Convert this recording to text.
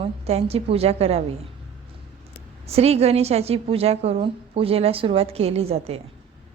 त्यांची पूजा करावी. श्री गणेशाची पूजा करून पूजेला सुरुवात केली जाते.